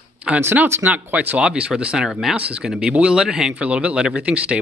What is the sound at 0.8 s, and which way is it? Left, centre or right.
Speech, right.